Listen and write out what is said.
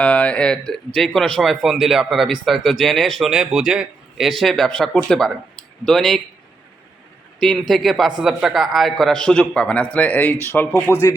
যে কোনো সময় ফোন দিলে আপনারা বিস্তারিত জেনে শুনে বুঝে এসে ব্যবসা করতে পারেন। দৈনিক 3 থেকে 5 হাজার টাকা আয় করার সুযোগ পাবেন। আসলে এই স্বল্প পুঁজি।